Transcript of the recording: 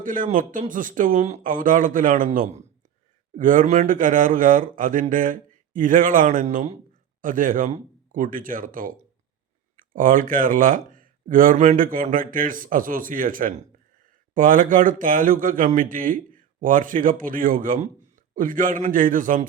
കേരളത്തിലെ മൊത്തം സിസ്റ്റവും അവതാളത്തിലാണെന്നും ഗവൺമെൻറ് കരാറുകാർ അതിന്റെ ഇരകളാണെന്നും അദ്ദേഹം കൂട്ടിച്ചേർത്തു. All Kerala Government Contractors Association Palakkad taluk committee വാർഷിക പൊതുയോഗം ഉദ്ഘാടനം ചെയ്ത്.